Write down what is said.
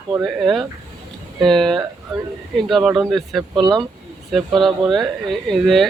পরে আমি enter button দিয়ে সেভ করলাম। সেভ করার পরে এই যে।